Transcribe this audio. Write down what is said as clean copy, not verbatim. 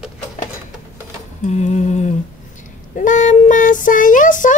Nama saya.